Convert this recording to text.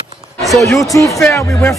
So YouTube fam, we went